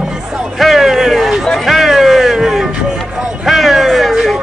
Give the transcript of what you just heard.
Hey, hey, hey.